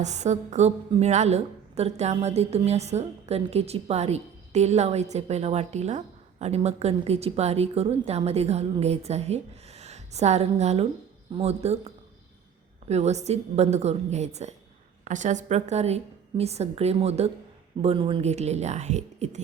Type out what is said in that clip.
असं कप मिळालं तर त्यामध्ये तुम्ही असं कणकेची पारी, तेल लावायचं आहे पहिला वाटीला आणि मग कणकेची पारी करून त्यामध्ये घालून घ्यायचं आहे. सारण घालून मोदक व्यवस्थित बंद करून घ्यायचं आहे. अशाच प्रकारे मी सगळे मोदक बनवून घेतलेले आहेत इथे.